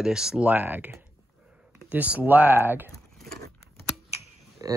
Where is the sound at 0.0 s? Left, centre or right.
Centre.